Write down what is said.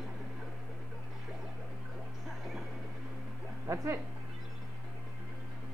That's it.